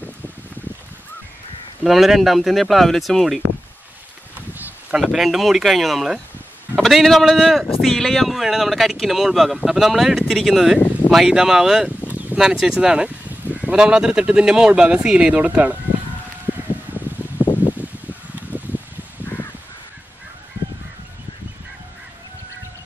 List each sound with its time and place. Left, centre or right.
1.9 s speech: centre
5.1 s speech: centre
17.4 s rustling leaves: left